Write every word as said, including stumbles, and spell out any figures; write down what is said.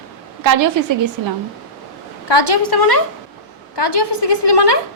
কাজী অফিসে গেছিলাম। কাজী অফিসে মানে? কাজী অফিসে গেছিলি মানে?